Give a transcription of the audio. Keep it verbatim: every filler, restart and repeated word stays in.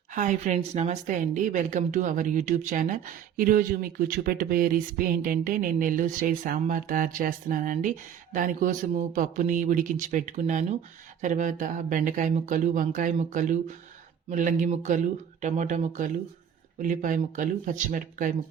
Hi friends, నమస్తే అండి. Welcome to our YouTube channel. ఈరోజు మీకు చూపెట్టబోయే రెసిపీ ఏంటంటే, నేను నెల్లూరు స్టైల్ సాంబార్ తయారు చేస్తున్నానండి. దానికోసము పప్పుని ఉడికించి పెట్టుకున్నాను. తర్వాత బెండకాయ ముక్కలు, వంకాయ ముక్కలు, ముల్లంగి ముక్కలు, టమోటా ముక్కలు, ఉల్లిపాయ ముక్కలు, పచ్చిమిరపకాయ ముక్కలు.